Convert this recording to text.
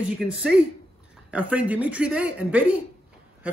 As you can see, our friend Dimitri there and Betty have